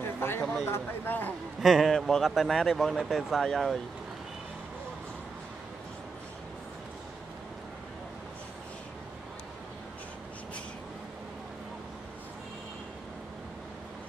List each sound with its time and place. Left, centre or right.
0.0 s a sound: left
0.7 s speech: left
1.6 s speech: centre